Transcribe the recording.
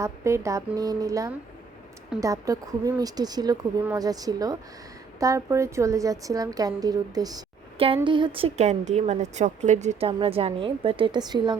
ডাব পেয়ে ডাব নিয়ে নিলাম। ডাবটা খুবই মিষ্টি ছিল, খুবই মজা ছিল। তারপরে চলে যাচ্ছিলাম ক্যান্ডির উদ্দেশ্যে। ক্যান্ডি হচ্ছে ক্যান্ডি মানে চকলেট যেটা আমরা জানি, বাট এটা শ্রীলঙ্কা।